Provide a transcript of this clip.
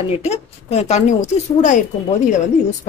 பண்ணிவிட்டு கொஞ்சம் தண்ணி ஊற்றி சூடாக இருக்கும்போது இதை வந்து யூஸ்.